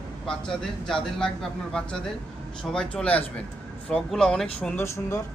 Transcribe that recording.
বাচ্চাদের যাদের লাগবে আপনার বাচ্চাদের সবাই চলে আসবেন। ফ্রকগুলো অনেক সুন্দর সুন্দর।